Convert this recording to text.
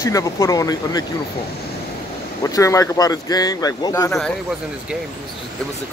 He never put on a Knick uniform. What you ain't like about his game? Like, what was Nah, it wasn't his game. It was the